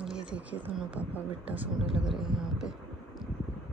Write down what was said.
ये देखिए दोनों पापा बेटा सोने लग रहे हैं यहाँ पे।